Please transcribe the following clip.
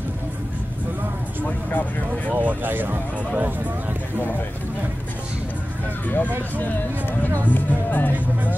Oh, wat krijg je dan?